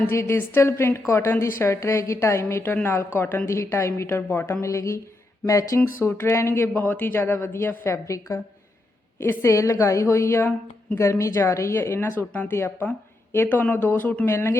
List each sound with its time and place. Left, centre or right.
0.1 s speech: left
14.3 s speech: left